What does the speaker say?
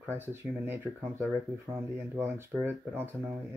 Christ's human nature comes directly from the indwelling Spirit, but ultimately